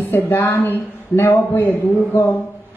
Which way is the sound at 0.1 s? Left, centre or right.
Left.